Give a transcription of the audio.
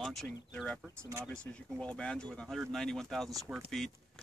Launching their efforts, and obviously, as you can well imagine, with 191,000 square feet